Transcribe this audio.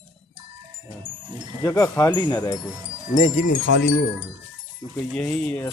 जगह खाली ना रहे कोई। नहीं जी नहीं, खाली नहीं होगी। क्योंकि यही।